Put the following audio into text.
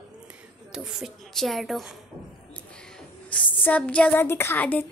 तो फिर चलो सब जगह दिखा देते।